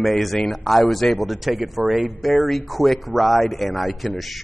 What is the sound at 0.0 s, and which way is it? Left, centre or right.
Speech, centre.